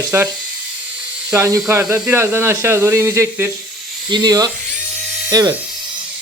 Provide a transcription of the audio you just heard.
Arkadaşlar, şu an yukarıda, birazdan aşağı doğru inecektir. İniyor. Evet.